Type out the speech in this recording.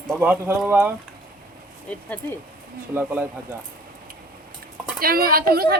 বাবা হাতে সরা বাবা। এর সাথে ছোলা কলাই ভাজা। তোমরা।